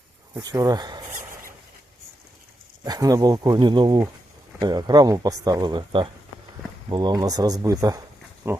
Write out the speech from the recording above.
Вчора на балконі нову, як, раму поставили, та була у нас розбита. Ну,